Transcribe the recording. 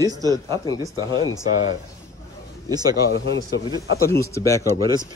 I think this the hunting side. It's like all the hunting stuff. I thought it was tobacco, bro. That's